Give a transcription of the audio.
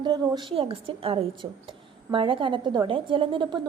Roshy Augustine അറിയിച്ചു. മഴ കനത്തതോടെ ജലനിരപ്പ്.